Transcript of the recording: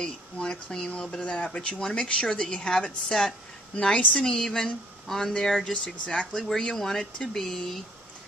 You want to clean a little bit of that up, but you want to make sure that you have it set nice and even on there, just exactly where you want it to be.